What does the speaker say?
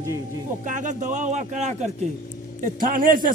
वो कागज दवा ववा करा करके थाने से।